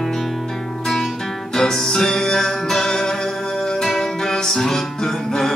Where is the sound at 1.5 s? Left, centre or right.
Centre.